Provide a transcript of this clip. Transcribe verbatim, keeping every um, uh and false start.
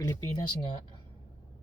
Pilipinas nga.